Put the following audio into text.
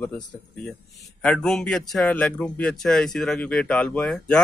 ज़बरदस्त लगती है। हेड रूम भी अच्छा है, लेग रूम भी अच्छा है, इसी तरह क्योंकि ये टाल बॉय है। जहाँ।